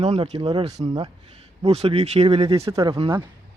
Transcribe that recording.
2014 yılları arasında Bursa Büyükşehir Belediyesi tarafından.